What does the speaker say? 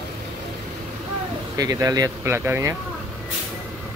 Oke, kita lihat belakangnya.